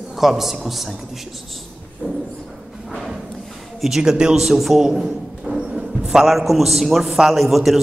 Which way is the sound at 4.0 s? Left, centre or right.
Centre.